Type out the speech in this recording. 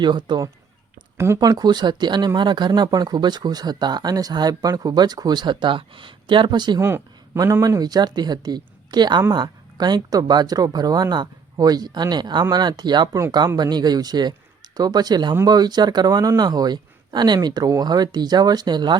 હતો. હું પણ ખુશ હતી અને મારા ઘરના પણ ખૂબ જ ખુશ હતા અને સાહેબ પણ ખૂબ જ ખુશ હતા. ત્યાર પછી હું મનોમન વિચારતી હતી કે આમાં કંઈક તો બાજરો ભરવાના હોય અને આમાંથી આપણું કામ બની ગયું છે, તો પછી લાંબો વિચાર કરવાનો ન હોય. અને મિત્રો, હવે ત્રીજા વર્ષને લાસ્ટ.